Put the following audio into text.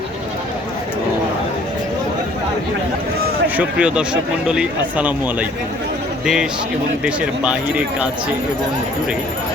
সুপ্রিয় দর্শক মণ্ডলী, আসসালামু আলাইকুম। দেশ এবং দেশের বাহিরে, কাছে এবং দূরে।